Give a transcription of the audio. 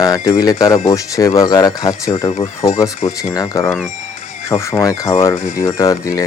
টেবিলে কারা বসছে বা কারা খাচ্ছে ওটার উপর ফোকাস করছি না, কারণ সবসময় খাবার ভিডিওটা দিলে।